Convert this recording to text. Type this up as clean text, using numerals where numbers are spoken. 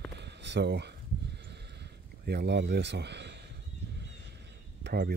So yeah, a lot of this will probably be